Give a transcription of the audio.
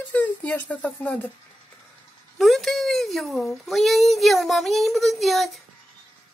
Конечно, так надо. Ну и ты не делал. Но я не делал, мам, я не буду делать.